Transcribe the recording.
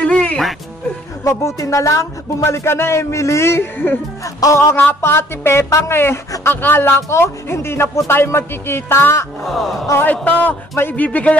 Emily! Mabuti na lang, bumalik ka na, Emily. Oo nga po, Ate Pepang eh. Akala ko, hindi na po tayo magkikita. Oh, ito, may ibibigay.